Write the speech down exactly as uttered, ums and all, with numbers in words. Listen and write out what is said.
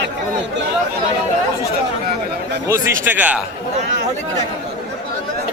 পঁচিশ টাকা।